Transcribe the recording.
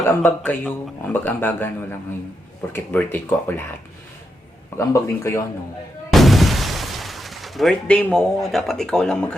Mag-ambag kayo. Ambag-ambagan mo lang ngayon. Porket birthday ko ako lahat. Mag-ambag din kayo, ano? Birthday mo, dapat ikaw lang mag